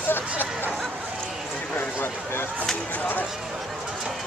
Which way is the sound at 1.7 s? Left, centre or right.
Left.